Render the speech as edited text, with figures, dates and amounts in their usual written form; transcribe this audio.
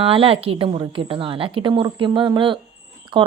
നാലാക്കിയിട്ട് മുറിക്കും കേട്ടോ. നാലാക്കിയിട്ട് മുറിക്കുമ്പോൾ നമ്മൾ